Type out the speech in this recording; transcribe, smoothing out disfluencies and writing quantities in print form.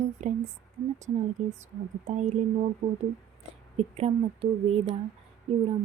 Friends, ನನ್ನ ಚಾನಲ್ಗೆ ಸ್ವಾಗತ. ಇಲ್ಲಿ ನೋಡ್ಬೋದು ವಿಕ್ರಮ್ ಮತ್ತು ವೇದ ಇವರ.